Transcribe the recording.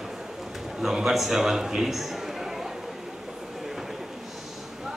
Number 7, please.